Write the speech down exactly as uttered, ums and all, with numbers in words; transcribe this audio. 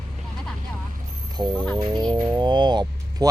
ไม่สามเที่ยวเหรอ โถ